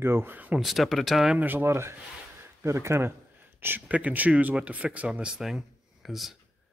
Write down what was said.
Go one step at a time. There's a lot of, got to kind of pick and choose what to fix on this thing, because